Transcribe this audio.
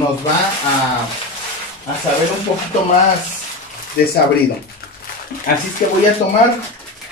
Nos va a saber un poquito más desabrido. Así es que voy a tomar.